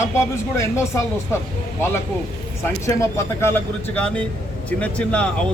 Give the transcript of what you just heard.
Camp office కూడా ఎన్నోసార్లు వస్తారు. వాళ్లకు సంక్షేమ పథకాల గురించి కానీ చిన్న చిన్న.